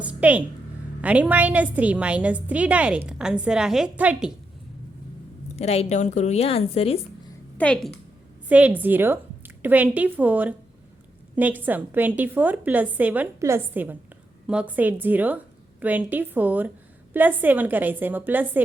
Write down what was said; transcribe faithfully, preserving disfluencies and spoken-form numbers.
Ten आणि minus three minus three direct answer आहे thirty. Write down करूया. Answer is thirty. Set zero twenty four. Next sum, twenty four plus seven plus seven. Mug set zero twenty four plus seven करायचं आहे. मग plus seven.